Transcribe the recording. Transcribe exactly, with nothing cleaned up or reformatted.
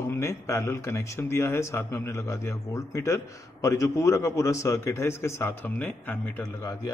हमने parallel connection दिया है, साथ में हमने लगा दिया वोल्ट मीटर, और ये जो पूरा का पूरा सर्किट है इसके साथ हमने एमीटर लगा दिया।